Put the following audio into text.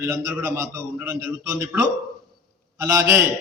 వీళ్ళందరూ కూడా మాతో ఉండడం జరుగుతోంది ఇప్పుడు. అలాగే.